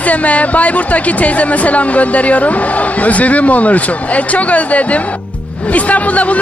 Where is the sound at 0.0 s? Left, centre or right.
Left.